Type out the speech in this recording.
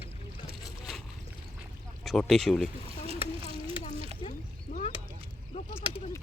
छोटी शिवली.